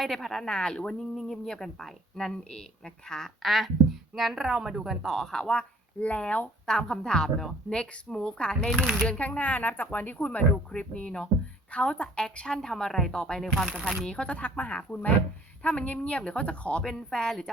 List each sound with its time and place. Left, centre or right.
0.0 s a woman's voice: centre
0.5 s speech: left
0.9 s speech: centre
1.3 s a woman's voice: centre
2.3 s a woman's voice: centre
3.4 s a woman's voice: centre
5.0 s a woman's voice: centre
6.0 s a woman's voice: left
6.7 s a woman's voice: centre
9.0 s speech: left
10.7 s a woman's voice: left
16.8 s a woman's voice: centre